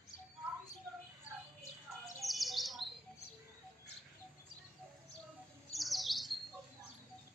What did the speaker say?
(no speech)